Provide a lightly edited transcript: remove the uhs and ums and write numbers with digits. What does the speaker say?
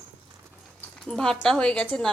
ভাতটা হয়ে গেছে।